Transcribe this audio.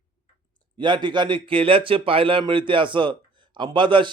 या ठिकाणी केल्याचे पाहायला मिळते असं अंबादास.